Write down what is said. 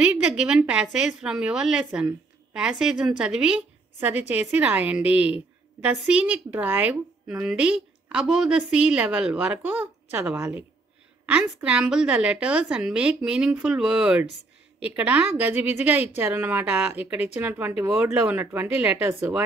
Read the given passage from your lesson. ప్యాసేజ్ను చదివి సరిచేసి రాయండి. The scenic drive నుండి above the sea level వరకు చదవాలి. Unscramble the letters and make meaningful words. ఇక్కడ గజిబిజిగా ఇచ్చారన్నమాట. ఇక్కడ ఇచ్చినటువంటి వర్డ్లో ఉన్నటువంటి లెటర్స్.